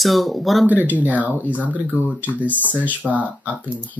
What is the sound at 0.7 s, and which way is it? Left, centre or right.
Speech, right.